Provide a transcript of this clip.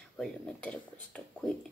Voglio mettere questo qui.